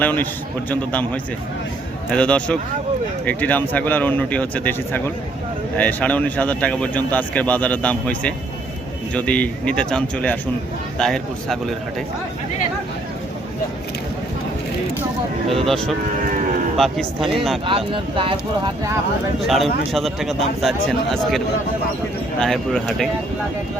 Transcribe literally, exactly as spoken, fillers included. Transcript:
উনিশ পর্যন্ত দাম হয়েছে। এই তো দর্শক, একটি রাম ছাগল আর অন্যটি হচ্ছে দেশি ছাগল। এই সাড়ে উনিশ হাজার টাকা পর্যন্ত আজকের বাজারের দাম হয়েছে। যদি নিতে চান চলে আসুন তাহেরপুর ছাগলের হাটে। এই তো দর্শক, পাকিস্তানি নাকড়া সাড়ে উনিশ হাজার টাকা দাম চাচ্ছেন আজকের তাহেরপুরের হাটে।